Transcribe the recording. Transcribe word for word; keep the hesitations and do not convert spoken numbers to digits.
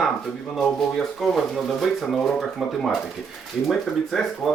Тобі воно обов'язково знадобиться на уроках математики. І ми тобі це складемо.